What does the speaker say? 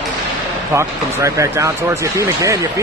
Puck comes right back down towards Yefim again.